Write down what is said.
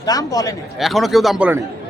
দাম বলেনি। এখনো কেউ দাম বলেনি।